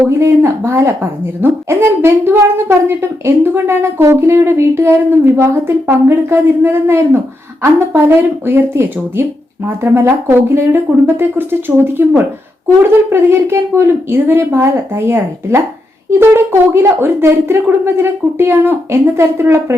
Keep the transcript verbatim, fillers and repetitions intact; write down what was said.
കോകിലയെന്ന് ബാല പറഞ്ഞിരുന്നു. എന്നാൽ ബന്ധുവാണെന്ന് പറഞ്ഞിട്ടും എന്തുകൊണ്ടാണ് കോകിലയുടെ വീട്ടുകാരൊന്നും വിവാഹത്തിൽ പങ്കെടുക്കാതിരുന്നതെന്നായിരുന്നു അന്ന് പലരും ഉയർത്തിയ ചോദ്യം. മാത്രമല്ല, കോകിലയുടെ കുടുംബത്തെക്കുറിച്ച് ചോദിക്കുമ്പോൾ കൂടുതൽ പ്രതികരിക്കാൻ പോലും ഇതുവരെ ബാല തയ്യാറായിട്ടില്ല. ഇതോടെ കോകില ഒരു ദരിദ്ര കുടുംബത്തിലെ കുട്ടിയാണോ എന്ന തരത്തിലുള്ള.